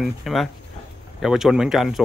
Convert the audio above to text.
ใช่ไหม เยาวชนเหมือนกัน